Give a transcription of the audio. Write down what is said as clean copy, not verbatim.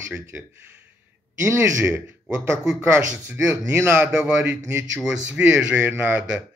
Кушайте. Или же вот такую кашицу делать, не надо варить ничего, свежее надо.